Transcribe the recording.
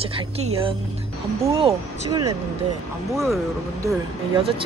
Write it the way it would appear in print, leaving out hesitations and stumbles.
이제 갈게요. 안 보여. 찍을랬는데 안 보여요, 여러분들. 여자친구.